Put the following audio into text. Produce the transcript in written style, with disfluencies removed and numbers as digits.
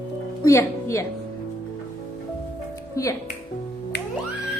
Yeah.